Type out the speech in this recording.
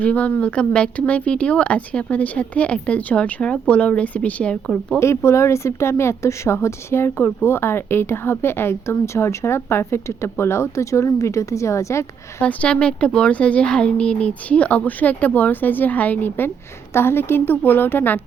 Everyone, welcome back to my video. আজকে আপনাদের সাথে একটা ঝরঝরা পোলাও রেসিপি শেয়ার করব। এই পোলাও রেসিপিটা আমি এত সহজে শেয়ার করব আর এটা হবে একদম ঝরঝরা পারফেক্ট একটা পোলাও। তো চলুন ভিডিওতে যাওয়া যাক। ফার্স্টে আমি একটা বড় সাইজের হাঁড়ি নিয়ে নিচ্ছি। অবশ্যই একটা বড় সাইজের হাঁড়ি নেবেন, তাহলে কিন্তু পোলাওটা নাড়তে